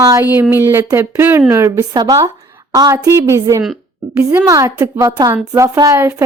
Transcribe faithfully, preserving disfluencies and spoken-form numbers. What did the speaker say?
Millete pür nur bir sabah, ati bizim, bizim artık vatan, zafer.